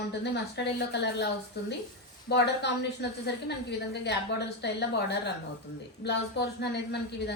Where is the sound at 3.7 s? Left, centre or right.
Left.